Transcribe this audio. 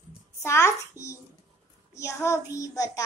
साथ ही यह भी बता।